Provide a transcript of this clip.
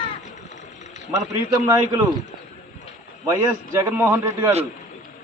మన ప్రీతం నాయకులు వైఎస్ జగన్మోహన్ రెడ్డి గారు.